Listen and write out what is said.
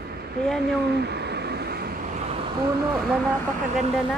Ayan yung puno na napakaganda na.